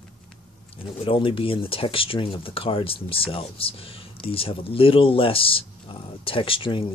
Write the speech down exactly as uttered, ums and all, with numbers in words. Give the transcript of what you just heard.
And it would only be in the texturing of the cards themselves. These have a little less uh, texturing.